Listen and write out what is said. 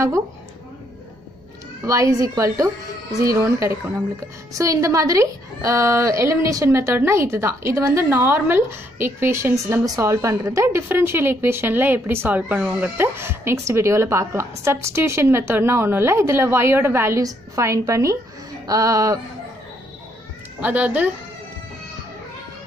ஆகும்? Y is equal to 0ன்னு கிடைக்கும் நம்மளுக்கு. ஸோ இந்த மாதிரி எலிமினேஷன் மெத்தட்னா இதுதான். இது வந்து நார்மல் ஈக்குவேஷன்ஸ் நம்ம சால்வ் பண்ணுறது. டிஃப்ரென்ஷியல் ஈக்குவேஷனில் எப்படி சால்வ் பண்ணுவோங்கிறது நெக்ஸ்ட் வீடியோவில் பார்க்கலாம். சப்ஸ்டிடியூஷன் மெத்தட்னா ஒன்றும் இல்லை, இதில் ஒய்யோட வேல்யூஸ் ஃபைண்ட் பண்ணி, அதாவது